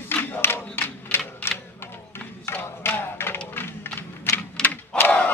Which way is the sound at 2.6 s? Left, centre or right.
Left.